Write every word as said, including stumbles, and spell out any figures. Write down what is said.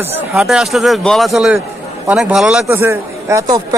হাটে আসলে যে বলা চলে অনেক ভালো লাগতেছে। এত।